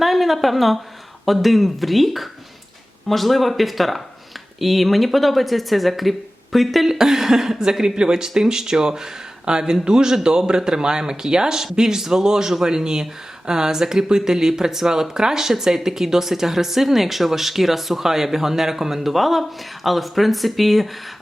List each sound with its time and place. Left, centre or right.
0.0 s a woman's voice: centre